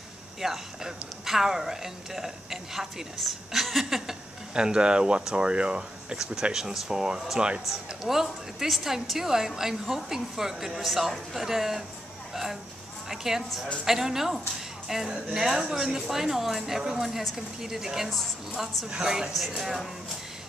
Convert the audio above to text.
Yeah, power and happiness. And what are your expectations for tonight? Well, this time too, I'm hoping for a good result, but I can't, I don't know. And now we're in the final, and everyone has competed against lots of great